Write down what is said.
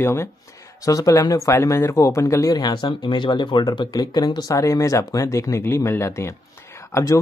में। सबसे पहले हमने फाइल मैनेजर को ओपन कर लिया और यहाँ से हम इमेज वाले फोल्डर पर क्लिक करेंगे तो सारे इमेज आपको यहाँ देखने के लिए मिल जाते हैं। अब जो